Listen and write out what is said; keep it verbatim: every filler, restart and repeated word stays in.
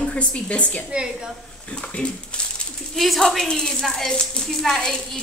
Crispy biscuit. There you go. He's hoping he's not. He's not eating.